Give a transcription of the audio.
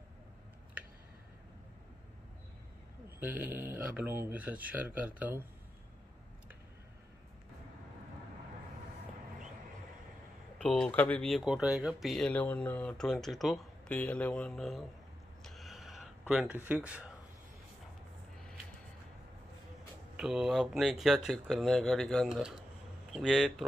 मैं आप लोगों के साथ शेयर करता हूँ। तो कभी भी ये कोड आएगा P1122, P1126। तो आपने क्या चेक करना है गाड़ी के अंदर, ये।